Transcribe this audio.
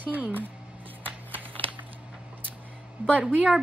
But we are